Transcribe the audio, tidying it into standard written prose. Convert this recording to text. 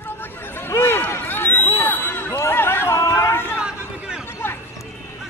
Volta mais!